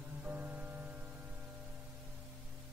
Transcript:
(no speech)